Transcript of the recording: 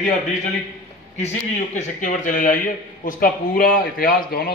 आप डिजिटली किसी भी युग के सिक्के पर चले जाइए, उसका पूरा इतिहास दोनों।